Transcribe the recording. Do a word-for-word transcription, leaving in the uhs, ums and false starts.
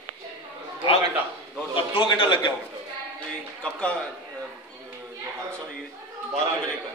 दो घंटा। दो, दो घंटा लग गया होगा। तो ये कब का जो हादसा ये बारह बजे का।